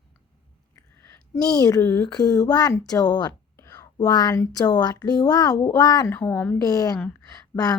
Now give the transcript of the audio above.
นี่หรือคือว่านจอด ว่านจอดหรือว่าว่านหอมแดง บาง